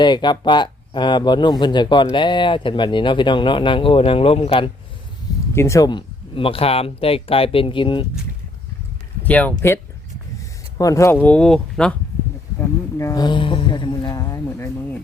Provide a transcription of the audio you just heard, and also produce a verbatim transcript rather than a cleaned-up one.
ได้กลับปะอ่าบ่นุ่มเพิ่นซะก่อนแล้วฉันบัดนี้เนาะพี่น้องเนาะนางโอ้นางล้มกัน กินส้มมะขามได้กลายเป็นกิน เจียวเพชร ห้อนทอกวูวูเนาะ กำยาครบยาทำลายเหมือนได้มือ.